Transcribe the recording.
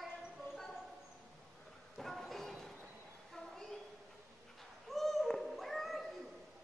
Come weep, come weep. Ooh, where are you?